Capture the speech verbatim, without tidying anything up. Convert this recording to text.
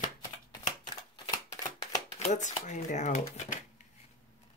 Let's find out.